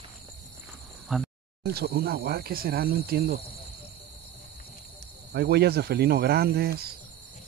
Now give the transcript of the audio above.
Un nahual, ¿qué será? No entiendo. Hay huellas de felino grandes.